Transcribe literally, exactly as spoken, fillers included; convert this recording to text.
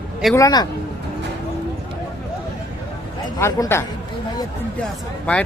এগুলা না? আর কোনটা? এই ভাইয়ের তিনটে আছে। ভাইয়ের।